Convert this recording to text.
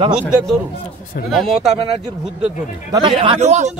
ভূতদের ধরুন, মমতা ব্যানার্জির ভূতদের ধরুন।